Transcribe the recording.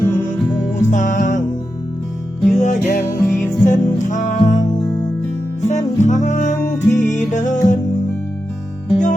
ผู้สร้าง เยื้อแย่งขีดเส้นทาง เส้นทางที่เดิน